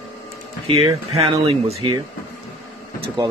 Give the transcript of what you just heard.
Here, paneling was here. I took all